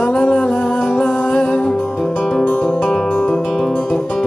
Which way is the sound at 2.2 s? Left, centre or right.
Centre.